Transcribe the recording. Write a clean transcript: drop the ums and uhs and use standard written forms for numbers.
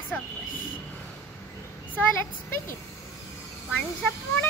Grasshoppers. So let's begin. Once upon a